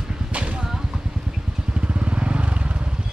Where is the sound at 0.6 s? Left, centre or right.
Centre.